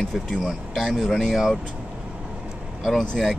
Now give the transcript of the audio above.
9:51. Time is running out. I don't think I